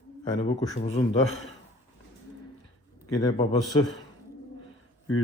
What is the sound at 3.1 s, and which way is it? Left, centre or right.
Speech, centre.